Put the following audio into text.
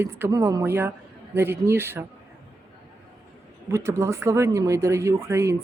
Українська мова моя найрідніша. Будьте благословенні, мої дорогі українці.